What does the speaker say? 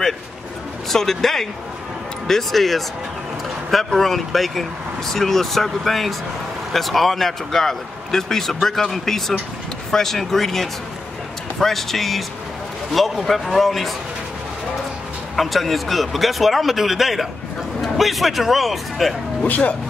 Ready. So today, this is pepperoni bacon. You see the little circle things? That's all natural garlic. This piece of brick oven pizza, fresh ingredients, fresh cheese, local pepperonis. I'm telling you, it's good. But guess what I'm gonna do today, though? We switching roles today. What's up?